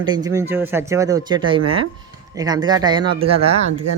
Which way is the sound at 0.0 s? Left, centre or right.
Centre.